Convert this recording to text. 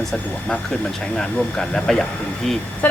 สะดวกมากขึ้นมันใช้งานร่วมกันและประหยัดพื้นที่